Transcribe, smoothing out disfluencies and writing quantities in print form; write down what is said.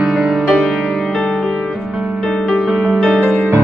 (no speech)